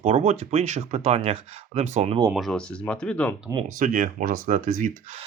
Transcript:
По роботі, по інших питаннях. Одним словом, не було можливості знімати відео, тому сьогодні, можна сказати, звіт.